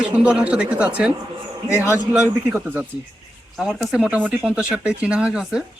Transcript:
সুন্দর হাঁসটা দেখতে চাচ্ছেন, এই হাঁসগুলো আমি বিক্রি করতে চাচ্ছি। আমার কাছে মোটামুটি 50-60টা চীনা হাঁস আছে।